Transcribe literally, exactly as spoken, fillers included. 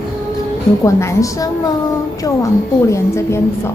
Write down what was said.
如果男生呢，就往布帘这边走。